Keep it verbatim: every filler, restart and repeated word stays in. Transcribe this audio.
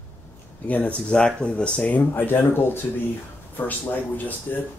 Again, it's exactly the same, identical to the first leg we just did.